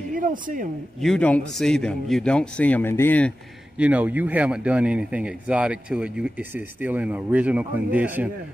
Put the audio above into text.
You don't see them. You don't see them. You don't see them. And then, you know, you haven't done anything exotic to it. It's still in original condition. Yeah.